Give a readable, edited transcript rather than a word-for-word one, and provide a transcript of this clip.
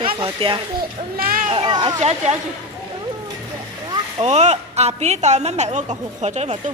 Qhov tias, ủa, pib tau maj mam ua kom huv qhuav tso mam tuaj.